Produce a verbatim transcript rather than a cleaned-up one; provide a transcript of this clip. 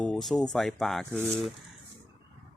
สู้ไฟป่าคือ